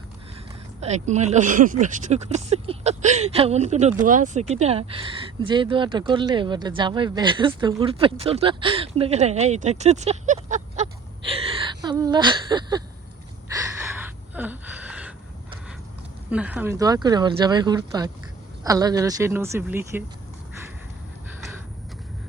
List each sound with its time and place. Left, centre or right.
0.8 s speech: centre
13.5 s a sound: centre
16.3 s speech: centre